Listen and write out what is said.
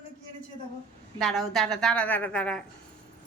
কি এনেছে দেখো। দাঁড়াও, দাঁড়া দাঁড়া দাঁড়া দাঁড়া।